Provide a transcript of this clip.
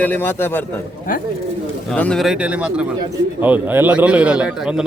ಅಲ್ಲಿ ಮಾತ್ರ ಬರ್ತದೆ, ಇದೊಂದು ವೆರೈಟಿಯಲ್ಲಿ ಮಾತ್ರ ಬರ್ತದೆ. ಹೌದಾ? ಎಲ್ಲದರಲ್ಲೂ ಇರಲ್ಲ ಒಂದು.